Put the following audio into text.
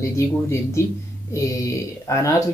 Diiguuf deemti. Anaatu.